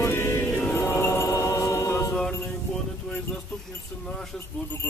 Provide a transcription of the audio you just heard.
Светозарной иконы Твоей, заступницы нашей, с благоговением.